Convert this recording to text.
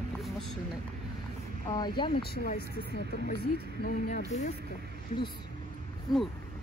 Перед машиной. Я начала, естественно, тормозить, но у меня АБС плюс, ну,